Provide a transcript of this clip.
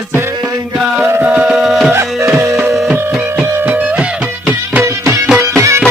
سینگار۔